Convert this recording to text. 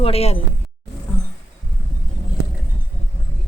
உடையாது. இங்கே இருக்குது.